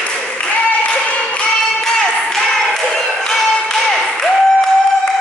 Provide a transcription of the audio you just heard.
Yay, Team Angus! Yay, Team Angus! Woo!